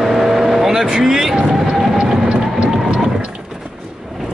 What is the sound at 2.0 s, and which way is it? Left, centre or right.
Train, right.